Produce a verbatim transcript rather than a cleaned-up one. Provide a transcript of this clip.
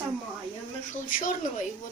Сама. Я нашел черного и вот.